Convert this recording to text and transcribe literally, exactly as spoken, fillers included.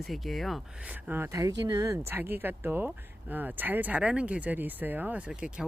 색이에요. 어, 달기는 자기가 또 어, 잘 자라는 계절이 있어요. 그래서 이렇게 겨울.